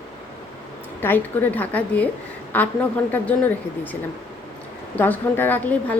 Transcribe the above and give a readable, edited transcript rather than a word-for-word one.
Tight করে ঢাকা দিয়ে 8-9 ঘন্টার জন্য রেখে দিয়েছিলাম। 10 ঘন্টা রাখলেই ভালো।